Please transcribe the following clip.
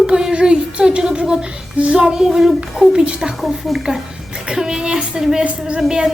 Jeżeli chcecie na przykład zamówić lub kupić taką furkę. Tylko mnie nie stać, bo jestem za biedny.